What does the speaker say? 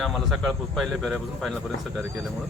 आम्हाला सकाळपासून पहिल्या फेऱ्यापासून फायनलपर्यंत सहकार्य केल्यामुळं.